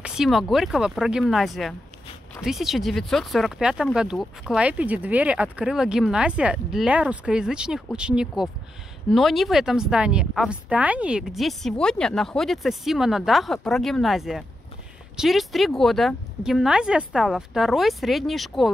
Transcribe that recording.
Максима Горького прогимназия. В 1945 году в Клайпеде двери открыла гимназия для русскоязычных учеников. Но не в этом здании, а в здании, где сегодня находится Симона Даха прогимназия. Через 3 года гимназия стала второй средней школой.